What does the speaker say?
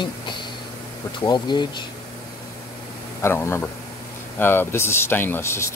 Or 12 gauge. I don't remember. But this is stainless, just